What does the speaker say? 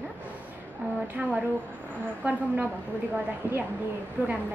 ठाउँहरू कन्फर्म नभएकोले गर्दाखेरि हामीले प्रोग्रामलाई।